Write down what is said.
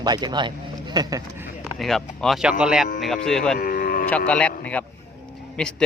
ใบจักหน่อย นี่ครับ อ๋อ ช็อกโกแลตนะครับ ชื่อเพิ่นช็อกโกแลตนะครับ มิสเตอ